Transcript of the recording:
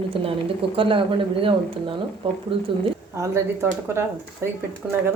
వండుతున్నానండి. కుక్కర్లో కాకుండా విడిగా వండుతున్నాను. పప్పు ఉడుకుతుంది. ఆల్రెడీ తోటకూర తరిగి పెట్టుకున్నా కదా.